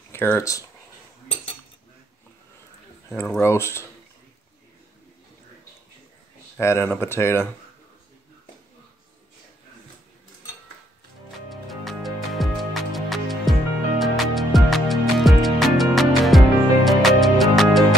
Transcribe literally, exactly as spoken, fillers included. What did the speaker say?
Carrots and a roast. Add in a potato.